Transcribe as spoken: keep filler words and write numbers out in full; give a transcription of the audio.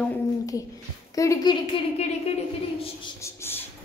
उनकी किड़ी किड़ी किड़ी किड़ी किड़ी किड़ी।